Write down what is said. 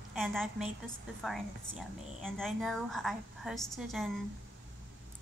And I've made this before and it's yummy. And I know I posted in